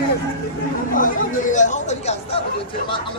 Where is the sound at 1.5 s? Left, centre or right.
Left.